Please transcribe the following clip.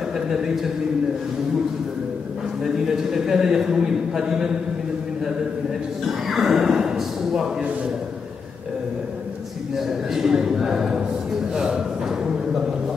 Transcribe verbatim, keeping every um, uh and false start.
أن بيتا من بيوت مدينتنا كان يخلو من قديما من من هذا من هذه الصور ديال سيدنا علي.